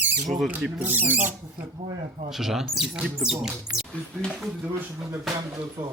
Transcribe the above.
Що за тип тебе? Що? Якийсь тип тебе. Ти стоїш тут і дивишся, щоб не прямо до цього.